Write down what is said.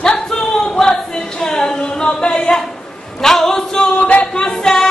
Na to wo bo ase twɛn no na ɔbɛyɛ. Na wo nso wobɛka sɛ.